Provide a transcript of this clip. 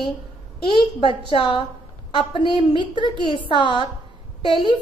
एक बच्चा अपने मित्र के साथ।